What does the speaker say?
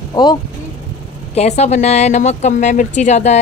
ओ कैसा बना है, नमक कम है, मिर्ची ज़्यादा है।